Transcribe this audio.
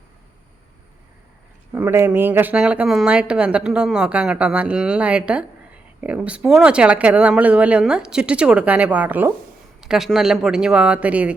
നമ്മുടെ മീൻ കഷ്ണങ്ങളൊക്കെ നന്നായിട്ട് വെന്തിട്ടുണ്ടോ എന്ന് നോക്കാം കേട്ടോ. നന്നായിട്ട് സ്പൂൺ വെച്ച് ഇളക്കരുത്, നമ്മളിതുപോലെ ഒന്ന് ചുറ്റിച്ച് കൊടുക്കാനേ പാടുള്ളൂ, കഷ്ണമെല്ലാം പൊടിഞ്ഞു പോകാത്ത രീതിക്ക്.